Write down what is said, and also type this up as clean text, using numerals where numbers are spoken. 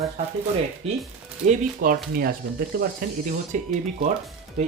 সাথে করে একটি এবি কর্ড নিয়ে আসবেন। দেখতে পাচ্ছেন এটি হচ্ছে এবি কর্ড। তো।